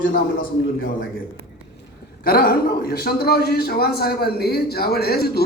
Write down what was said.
आम्हाला समजून घ्यावं लागेल, कारण यशवंतरावजी चव्हाण साहेबांनी ज्यावेळेस.